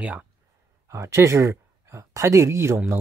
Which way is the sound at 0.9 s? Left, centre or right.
Right.